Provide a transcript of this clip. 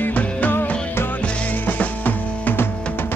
Even know your name.